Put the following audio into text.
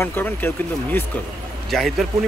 করবেন, কেউ কিন্তু মিস করবেন না। জাহিদের পূর্ণিমা।